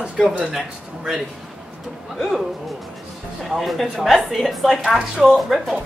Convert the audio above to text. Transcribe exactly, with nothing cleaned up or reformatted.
Let's go for the next. I'm ready. Ooh. Oh, it's just It's messy. It's like actual ripple.